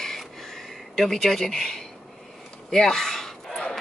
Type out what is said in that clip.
Don't be judging. Yeah.